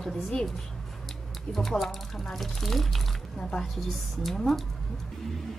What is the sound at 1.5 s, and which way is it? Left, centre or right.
Speech, centre.